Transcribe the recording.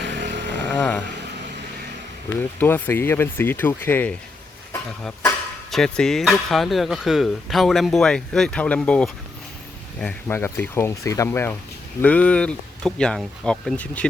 หรือตัวสีจะเป็นสี 2K นะครับ เฉดสีลูกค้าเลือกก็คือเทาแลมบวย เอ้ย เทาแลมโบ มากับสีโครงสีดำแวว หรือทุกอย่างออกเป็นชิ้นๆ